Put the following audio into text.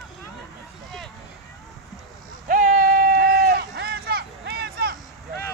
Hands up! Hands up!